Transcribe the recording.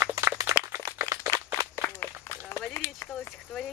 Вот. Валерия читала стихотворение.